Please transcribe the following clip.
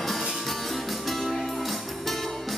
(no speech)